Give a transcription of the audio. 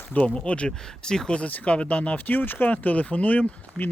Дому. Отже, всіх, кого зацікавить дана автівочка, телефонуємо.